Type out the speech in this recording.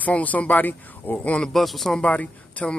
Phone with somebody or on the bus with somebody, tell them.